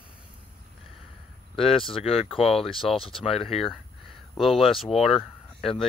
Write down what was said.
This is a good quality salsa tomato here. A little less water in